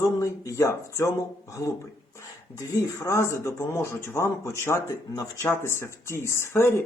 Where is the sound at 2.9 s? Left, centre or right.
Left.